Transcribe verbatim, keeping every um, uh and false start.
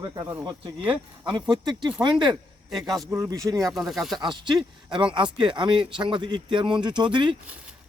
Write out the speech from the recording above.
কাটানো হচ্ছে গিয়ে আমি প্রত্যেকটি পয়েন্টের এই গাছগুলোর বিষয় নিয়ে আপনাদের কাছে আসছি। এবং আজকে আমি সাংবাদিক ইখতিয়ার মঞ্জু চৌধুরী।